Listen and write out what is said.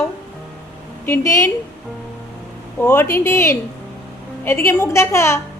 Tintin, ও Tintin, এদিকে মুখ দেখা।